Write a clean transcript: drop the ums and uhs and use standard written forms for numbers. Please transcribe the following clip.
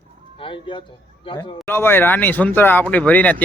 ચલો ભાઈ, રાની સુંતરા આપણી ભરીને.